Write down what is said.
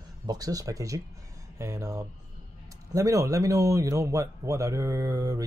boxes packaging, and let me know, you know, what other.